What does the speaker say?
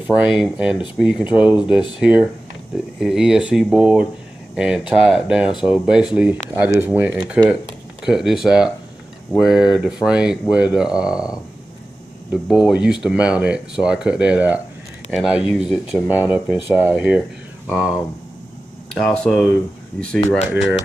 Frame and the speed controls that's here, the ESC board, and tie it down. So basically I just went and cut this out where the frame, where the board used to mount at. So I cut that out and I used it to mount up inside here. Also, you see right there,